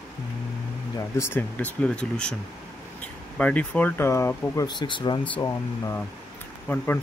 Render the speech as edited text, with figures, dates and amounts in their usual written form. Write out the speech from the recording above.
Yeah, this thing, display resolution. By default, Poco F6 runs on 1.4.